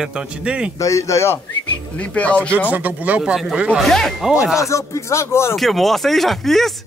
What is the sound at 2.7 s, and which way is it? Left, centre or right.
Speech, right.